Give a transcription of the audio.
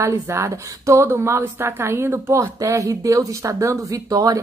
Todo mal está caindo por terra e Deus está dando vitória.